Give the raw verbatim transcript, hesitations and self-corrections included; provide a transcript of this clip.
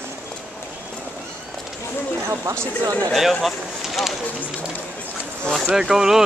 Ja, mach jetzt oder nicht? Ja, ja, mach. Marcel, komm los.